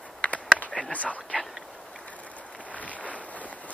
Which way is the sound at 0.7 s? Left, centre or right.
Left.